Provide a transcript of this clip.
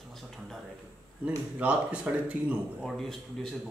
थोड़ा सा ठंडा रह के। नहीं, रात के 3:30 हो गए। ऑडियो स्टूडियो से।